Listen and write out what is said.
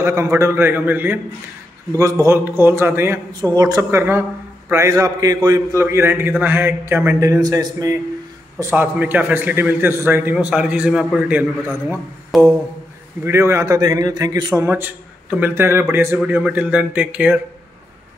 ज़्यादा कंफर्टेबल रहेगा मेरे लिए, because बहुत कॉल्स आते हैं। सो व्हाट्सअप करना, प्राइस आपके कोई मतलब कि रेंट कितना है, क्या मेंटेनेंस है इसमें और साथ में क्या फैसिलिटी मिलती है सोसाइटी में, वो सारी चीज़ें मैं आपको डिटेल में बता दूंगा। तो वीडियो यहाँ तक देखने के लिए thank you so much. तो मिलते हैं अगले बढ़िया से वीडियो में। Till then take care.